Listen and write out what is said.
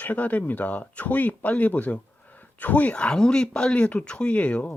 최가 됩니다. 초이 빨리 해보세요. 초이 아무리 빨리 해도 초이예요.